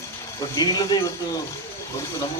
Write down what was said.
But ನೀವಿಲ್ಲದೆ ಇವತ್ತು ಬದುಕು ನಮ್ಮ.